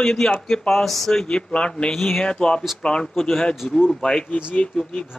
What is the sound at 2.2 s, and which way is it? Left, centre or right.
Speech, centre.